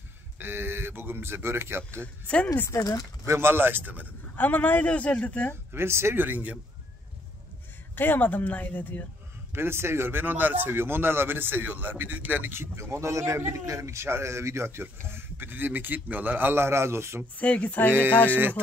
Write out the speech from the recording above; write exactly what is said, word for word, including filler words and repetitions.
Ee, bugün bize börek yaptı. Sen mi istedin? Ben vallahi istemedim. Ama Nail'e özel dedi. Beni seviyor yengem. Kıyamadım Nail'e diyor. Beni seviyor. Ben onları seviyorum. Onlar da beni seviyorlar. Bir dediklerini kitmiyorum. Onlar da benim bildiklerimi iki, e, video atıyor. Bir dediğimi kitmiyorlar. Allah razı olsun. Sevgi saygı Ee, karşılıklı.